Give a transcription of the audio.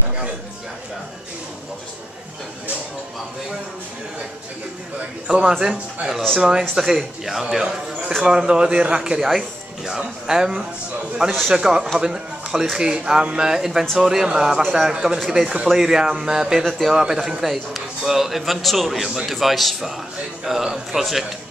Helo Martin. Helo. Shwmae, sut ydych chi? Iawn, diolch. Diolch yn fawr am ddod i'r Hacio'r Iaith. Iawn. O'n i eisiau holi chi am Inventorium a falle gofyn i chi ddeud cwpl eiriau am beth ydi o a beth ydych chi'n gwneud. Wel, Inventorium, y device fach, yn prosiect.